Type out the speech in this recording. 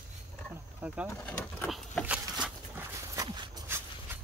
Hơi có.